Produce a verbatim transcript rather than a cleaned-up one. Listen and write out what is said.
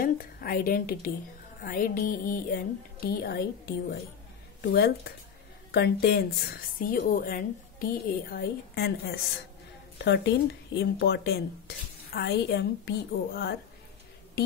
Identity, I D E N T I T Y. Twelfth, contains, C O N T A I N S. Thirteen, important, I M P O R.